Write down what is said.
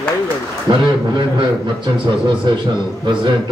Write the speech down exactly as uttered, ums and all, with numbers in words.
మరియు bullet bike merchants association president.